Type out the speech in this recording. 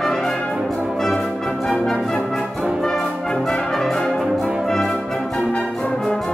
(no speech)